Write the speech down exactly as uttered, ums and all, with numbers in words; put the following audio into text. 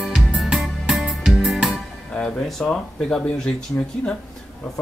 É bem só pegar bem o jeitinho aqui, né? Pra